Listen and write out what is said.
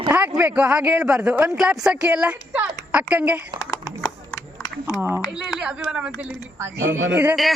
ಹಾಕ್ಬೇಕು, ಹಾಗೆ ಹೇಳ್ಬಾರ್ದು. ಒಂದು ಕ್ಲಾಪ್ಸ್ ಹಾಕಿ ಎಲ್ಲ ಅಕ್ಕಂಗೆ. ಇದ್ರ.